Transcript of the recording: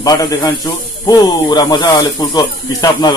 बाट देखान्छु। पुरा मजाले फुलको स्थापना।